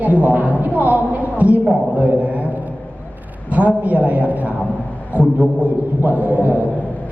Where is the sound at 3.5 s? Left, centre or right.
Right.